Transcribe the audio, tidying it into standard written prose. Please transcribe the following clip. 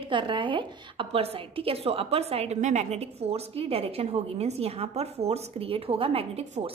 कर रहा है अपर साइड, ठीक है। सो अपर साइड में मैग्नेटिक फोर्स की डायरेक्शन होगी, मीन्स यहाँ पर फोर्स क्रिएट होगा, मैग्नेटिक फोर्स।